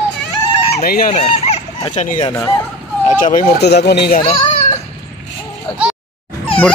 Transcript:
नहीं जाना? अच्छा नहीं जाना। अच्छा भाई मुर्तज़ा को नहीं जाना।